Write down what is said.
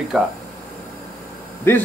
This